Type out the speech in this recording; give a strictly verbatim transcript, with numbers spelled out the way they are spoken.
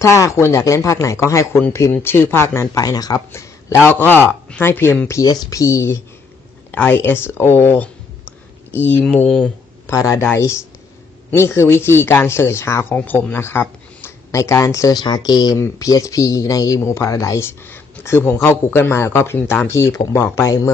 ถ้าคุณอยากเล่นภาคไหนก็ให้คุณพิมพ์ชื่อภาคนั้นไปนะครับ แล้วก็ให้พิมพ์ P S P I S O Emu Paradise นี่คือวิธีการ search หาของผมนะครับ ในการ search หาเกม P S P ใน Emu Paradise คือผมเข้า Google มาแล้วก็พิมพ์ตามที่ผมบอกไปเมื่อ